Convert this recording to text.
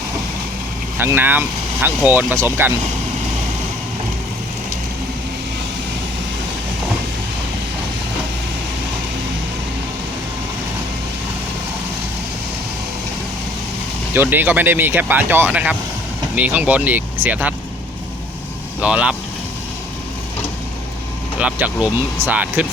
ทั้งน้ำทั้งโคลนผสมกัน จุดนี้ก็ไม่ได้มีแค่ป่าเจาะนะครับ มีข้างบนอีกเสียทัด รอรับ จากหลุมสาดขึ้น